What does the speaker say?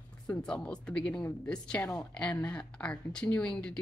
since almost the beginning of this channel and are continuing to do.